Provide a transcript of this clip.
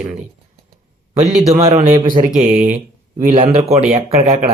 మళ్ళీ దుమారం లేపేసరికి వీళ్ళందరూ కూడా ఎక్కడికక్కడ.